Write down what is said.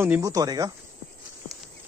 नींबू तोड़ेगा।